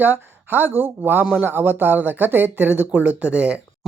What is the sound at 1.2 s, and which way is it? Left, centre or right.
Speech, centre.